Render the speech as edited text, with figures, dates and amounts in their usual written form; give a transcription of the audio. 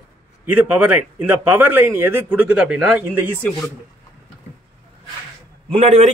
இது power line. இந்த power line எது கொடுக்குது அப்படின்னா இந்த ECM கொடுக்குது. முன்னாடி வரைக்கும்.